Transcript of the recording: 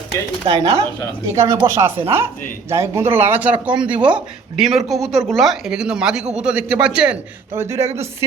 তাই না? এই কারণে বসা আছে না। যাই হোক বন্ধুরা, লাড়াচাড়া কম দিব। ডিমের কবুতরগুলো, এটা কিন্তু মাদি কবুতর দেখতে পাচ্ছেন, তবে দুইটা কিন্তু।